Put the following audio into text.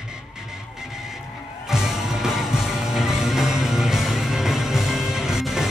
(no speech)